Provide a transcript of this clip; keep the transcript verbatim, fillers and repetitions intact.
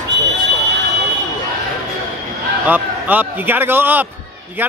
Up, up. You gotta go up. You gotta.